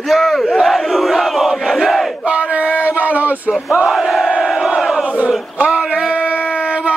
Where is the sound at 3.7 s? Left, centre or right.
Centre.